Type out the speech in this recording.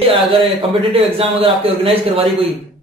अगर competitive exam अगर आपके ऑर्गेनाइज करवा रही कोई।